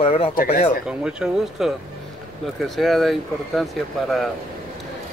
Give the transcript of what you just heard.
Por habernos acompañado. Con mucho gusto, lo que sea de importancia para